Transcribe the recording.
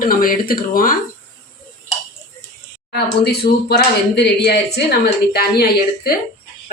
நம்ம எடுத்துக்கிடுவோம். பூந்தி சூப்பராக வெந்து ரெடி ஆயிடுச்சு. நம்ம அதை தனியாக எடுத்து.